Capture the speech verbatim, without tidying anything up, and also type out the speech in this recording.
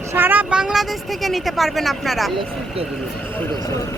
সারা বাংলাদেশ থেকে নিতে পারবেন আপনারা।